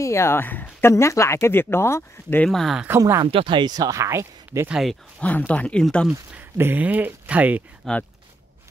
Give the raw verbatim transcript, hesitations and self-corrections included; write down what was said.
uh, cân nhắc lại cái việc đó để mà không làm cho thầy sợ hãi, để thầy hoàn toàn yên tâm, để thầy uh,